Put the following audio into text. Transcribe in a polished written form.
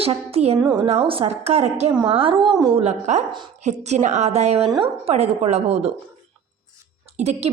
ಶಕ್ತಿಯನ್ನು ನಾವು ಸರ್ಕಾರಕ್ಕೆ ಮಾರುವ ಮೂಲಕ ಹೆಚ್ಚಿನ ಆದಾಯವನ್ನು ಪಡೆದುಕೊಳ್ಳಬಹುದು. ಇದಕ್ಕೆ.